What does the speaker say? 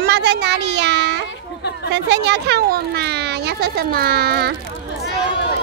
妈在哪里呀？晨晨，你要看我吗？你要说什么？